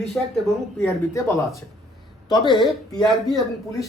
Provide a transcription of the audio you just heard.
Act এবং পিআরবিতে বলা আছে। তবে পিআরবি এবং পুলিশ